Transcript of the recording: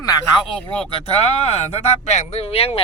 หน้าขาวโอกโลกกับเธอ เธอทาแป้งที่เวียงแม่